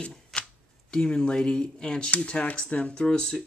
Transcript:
Demon Lady, and she attacks them, throws